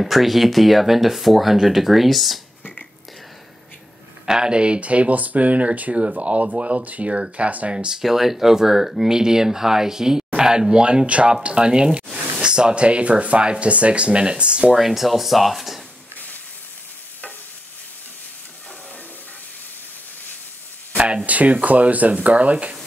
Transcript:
Preheat the oven to 400 degrees. Add a tablespoon or two of olive oil to your cast iron skillet over medium-high heat. Add one chopped onion. Saute for 5 to 6 minutes or until soft. Add 2 cloves of garlic.